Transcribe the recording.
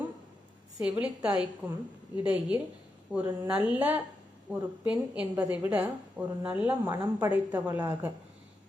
செவிலித்தாய்க்கும் இடையில் ஒரு நல்ல ஒரு பெண் என்பதை விட ஒரு நல்ல மனம் படைத்தவளாக.